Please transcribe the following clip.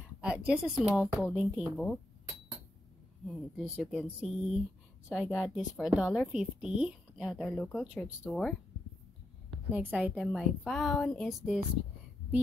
Just a small folding table, and as you can see. So I got this for $1.50 at our local thrift store. Next item I found is this.